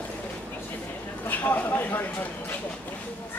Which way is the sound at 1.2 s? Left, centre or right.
Left.